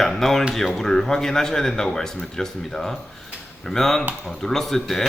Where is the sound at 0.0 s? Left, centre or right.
Centre.